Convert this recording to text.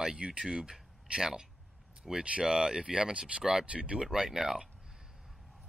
My YouTube channel, which if you haven't subscribed to, do it right now.